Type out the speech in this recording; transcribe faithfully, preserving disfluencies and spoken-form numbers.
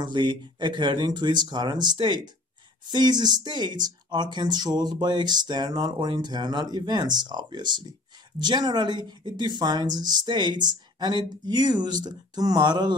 According to its current state. These states are controlled by external or internal events, obviously. Generally, it defines states and it used to model.